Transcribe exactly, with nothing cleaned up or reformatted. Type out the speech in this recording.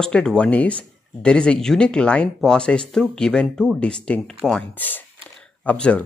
Postulate one is there is a unique line passes through given two distinct points. Observe.